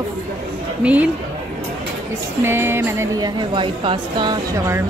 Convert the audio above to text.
मील। इसमें मैंने लिया है white pasta, shawarma.